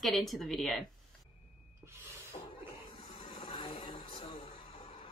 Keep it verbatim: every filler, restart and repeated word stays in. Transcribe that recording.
Get into the video. Okay, I am so